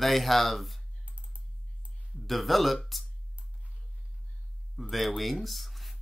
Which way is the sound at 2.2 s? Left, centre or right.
Centre.